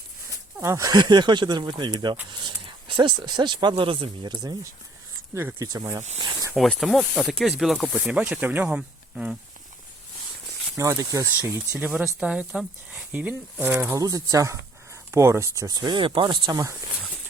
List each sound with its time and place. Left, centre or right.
0.6 s speech: right
0.9 s speech: right
2.4 s speech: right
5.3 s speech: right
5.7 s speech: right
6.6 s speech: centre
8.1 s speech: centre
10.8 s speech: right
11.8 s speech: centre
13.9 s speech: right